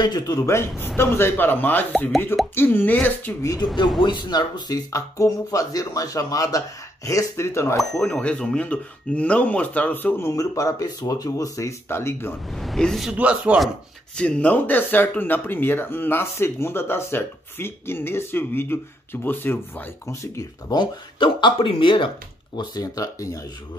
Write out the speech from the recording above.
Gente, tudo bem? Estamos aí para mais esse vídeo e neste vídeo eu vou ensinar vocês a como fazer uma chamada restrita no iPhone, ou resumindo, não mostrar o seu número para a pessoa que você está ligando. Existem duas formas. Se não der certo na primeira, na segunda dá certo. Fique nesse vídeo que você vai conseguir, tá bom? Então a primeira, você entra em